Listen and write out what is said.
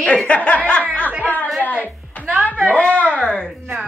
To wear to his birthday. Not for her. No.